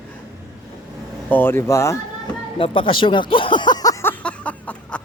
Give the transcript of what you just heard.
Oh, di ba? Napakasyong ako.